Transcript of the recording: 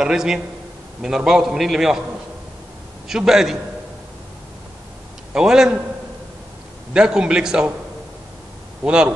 Arrhythmia من 84 ل 111. شوف بقى دي، اولا ده complex اهو و narrow.